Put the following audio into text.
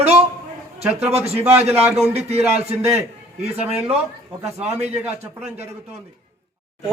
ఛత్రపతి శివాజీ లాగా ఉండి తీరాల్సిందే. ఈ సమయంలో ఒక స్వామీజీగా చెప్పడం జరుగుతోంది.